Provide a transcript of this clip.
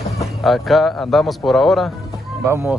Acá andamos por ahora. Vamos.